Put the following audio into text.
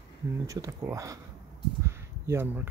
Ничего такого. Ярмарка.